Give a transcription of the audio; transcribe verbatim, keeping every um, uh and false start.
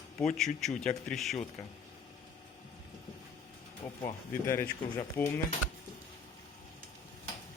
По чуть-чуть, як тріщотка. Опа, відеречко вже повне.